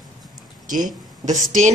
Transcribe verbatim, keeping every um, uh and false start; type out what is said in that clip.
Okay, the stain.